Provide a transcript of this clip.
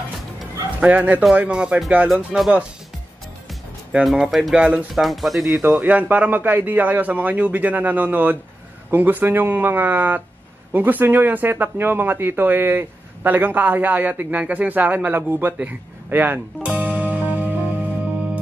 Ayan, ito ay mga 5 gallons na, boss. Ayan, mga 5 gallons tank pati dito. Ayan, para magka-idea kayo sa mga newbie dyan na nanonood. Kung gusto nyo yung setup nyo mga tito, eh talagang kaaya-aya tignan kasi yung sa akin malagubat eh. Ayan.